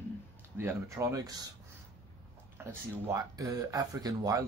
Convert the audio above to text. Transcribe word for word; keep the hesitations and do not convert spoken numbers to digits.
The animatronics. Let's see, uh, African wild.